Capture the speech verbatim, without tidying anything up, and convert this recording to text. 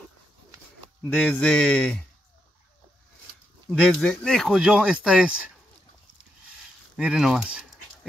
Desde, desde lejos yo, esta es. Miren nomás.